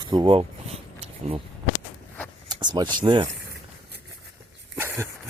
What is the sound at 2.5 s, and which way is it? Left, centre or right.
Speech, centre.